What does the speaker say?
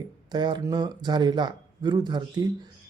तयार न झालेला विरुद्धार्थी.